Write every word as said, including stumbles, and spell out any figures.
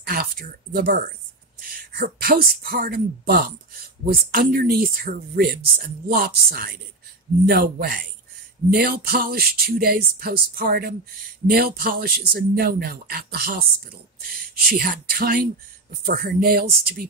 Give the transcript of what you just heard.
After the birth. Her postpartum bump was underneath her ribs and lopsided. No way. Nail polish two days postpartum. Nail polish is a no-no at the hospital. She had time for her nails to be